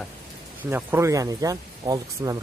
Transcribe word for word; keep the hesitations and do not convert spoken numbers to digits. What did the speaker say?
Shunday qurilgan ekan. Oldi qismidan.